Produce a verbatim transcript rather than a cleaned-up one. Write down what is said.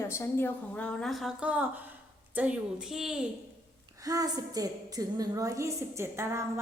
ยวชั้นเดียวของเรานะคะก็ จะอยู่ที่ ห้าสิบเจ็ด ถึง หนึ่งร้อยยี่สิบเจ็ด ตารางวา